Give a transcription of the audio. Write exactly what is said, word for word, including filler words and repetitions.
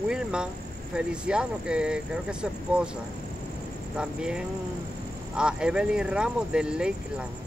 Wilma Feliciano, que creo que es su esposa. También a Evelyn Ramos de Lakeland.